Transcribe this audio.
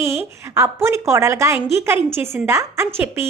అప్పుని కోడలుగా అంగీకరించేసిందా అని చెప్పి.